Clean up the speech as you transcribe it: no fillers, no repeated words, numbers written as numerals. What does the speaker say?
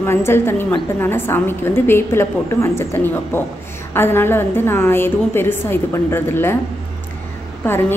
மஞ்சள் தண்ணி மட்டும்தானே சாமிக்கு வந்து வேப்பிலை போட்டு மஞ்சள் தண்ணி வைப்போம். அதனால் வந்து நான் எதுவும் பெருசாக இது பண்ணுறதில்ல. பாருங்கள்.